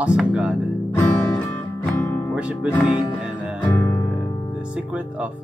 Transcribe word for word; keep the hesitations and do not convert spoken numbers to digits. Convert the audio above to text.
Awesome God. Worship with me, and uh, the, the secret of